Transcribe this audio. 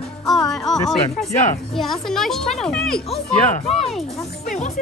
Alright, This one. Yeah. Yeah, that's a nice channel. Oh, Yeah. Okay. Wait, what's